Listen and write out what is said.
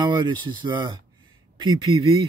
This is PPV.